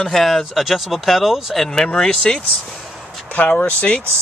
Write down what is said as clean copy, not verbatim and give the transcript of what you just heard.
Has adjustable pedals and memory seats, power seats.